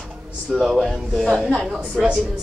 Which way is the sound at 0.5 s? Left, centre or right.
Centre.